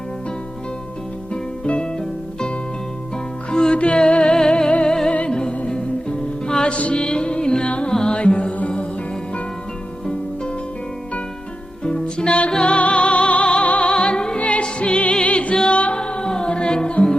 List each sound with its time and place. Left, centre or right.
1.3 s music: left
3.5 s music: left
6.7 s chant: left
7.0 s music: left
11.8 s music: left
13.7 s opera: left
14.3 s music: left